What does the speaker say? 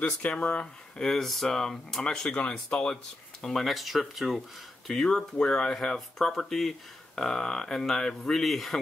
This camera is, I'm actually going to install it on my next trip to Europe, where I have property, and I really